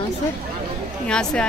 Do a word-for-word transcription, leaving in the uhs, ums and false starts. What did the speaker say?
यहाँ से यहाँ से।